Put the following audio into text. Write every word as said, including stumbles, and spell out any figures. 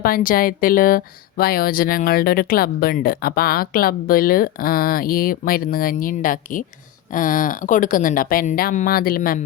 പഞ്ചായത്തിൽ വയോജനങ്ങളുടെ ഒരു ക്ലബ്ബുണ്ട്. അപ്പോൾ ആ ക്ലബ്ബിൽ ഈ മരുന്ന് കഞ്ഞി ഉണ്ടാക്കി കൊടുക്കുന്നുണ്ട്. അപ്പോൾ എന്റെ അമ്മ അതിൽ മെമ്പറാണ്.